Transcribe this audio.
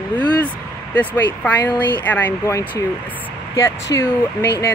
Lose this weight finally, and I'm going to get to maintenance.